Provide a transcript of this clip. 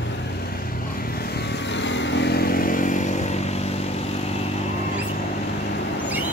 (no speech)